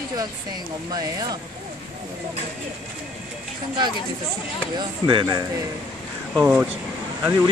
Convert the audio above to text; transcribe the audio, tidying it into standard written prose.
학생 엄마예요. 참가하게 돼서 기쁘고요. 네네. 네. 아니 우리.